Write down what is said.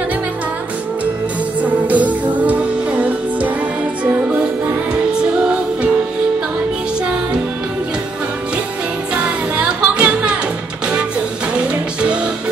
ได้ไหมคะ ถ้าได้คบกับเธอจะว่าแฟนทุกวันตอนนี้ฉันหยุดความคิดในใจแล้วพร้อมกันค่ะ จะไม่เลือกชุด